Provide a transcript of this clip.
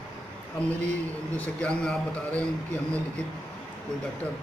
अब मेरी जो संज्ञान में आप बता रहे हैं उनकी हमने लिखित कोई डॉक्टर।